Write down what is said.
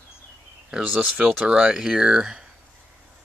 Here's this filter right here.